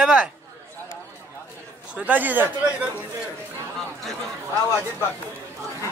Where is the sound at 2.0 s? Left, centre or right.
Right.